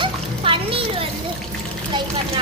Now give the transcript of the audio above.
பன்னீர் வந்து ஃப்ரை பண்ணுறாங்க.